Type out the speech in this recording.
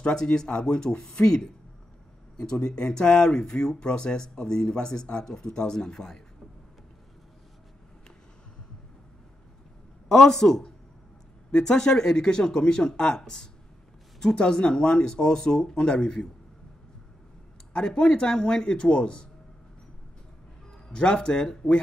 Strategies are going to feed into the entire review process of the Universities Act of 2005. Also, the Tertiary Education Commission Act 2001 is also under review. At the point in time when it was drafted, we